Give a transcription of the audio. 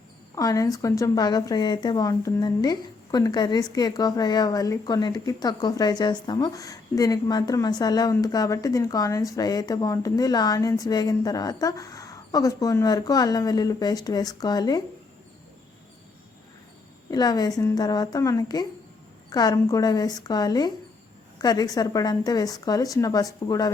Onions కొంచెం బాగా fry అయితే బాగుంటుందండి. కొన్ని కర్రీస్కి ఎక్కువ ఫ్రై అవ్వాలి, కొన్నిటికి తక్కువ ఫ్రై చేస్తాము. దీనికి మాత్రం మసాలా ఉంది కాబట్టి దీనికి ఆనియన్స్ ఫ్రై అయితే బాగుంటుంది. ఇలా ఆనియన్స్ వేగిన తర్వాత ఒక స్పూన్ వరకు అల్లం వెల్లుల్లి పేస్ట్ వేసుకోవాలి. ఇలా వేసిన తర్వాత మనకి కారం కూడా వేసుకోవాలి. కర్రీకి సరిపడంతే వేసుకోవాలి. చిన్న పసుపు కూడా.